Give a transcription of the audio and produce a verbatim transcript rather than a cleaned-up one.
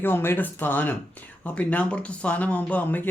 അമ്മയുടെ സ്ഥാനം. ആ പിന്നാമ്പുറത്ത് സ്ഥാനമാകുമ്പോൾ അമ്മയ്ക്ക്.